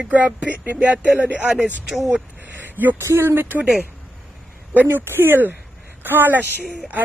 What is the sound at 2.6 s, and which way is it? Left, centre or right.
Speech, right.